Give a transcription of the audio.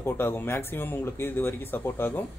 Support ஆகும். Maximum உங்களுக்கு இது வரைக்கும் சப்போர்ட் ஆகும்.